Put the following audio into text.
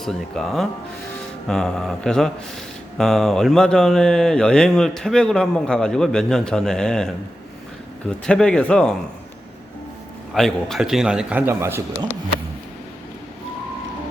으니까. 그래서 얼마 전에 여행을 태백으로 한번 가가지고 몇 년 전에 그 태백에서, 아이고 갈증이 나니까 한 잔 마시고요.